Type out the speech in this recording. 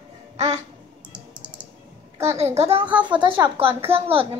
อ่ะ ก่อนอื่นก็ต้องเข้า Photoshop ก่อนเครื่องโหลด